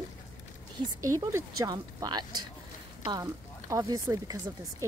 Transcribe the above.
He's able to jump, but obviously because of his